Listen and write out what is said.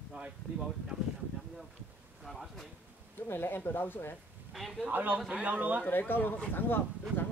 Rồi đi bộ chậm chậm chậm vô. Rồi Bảo xuất hiện. Lúc này là em từ đâu xuất hiện? Em cứ Hỏi luôn, đi vô luôn á. Từ đây có luôn, đứng sẵn không? Đứng sẵn.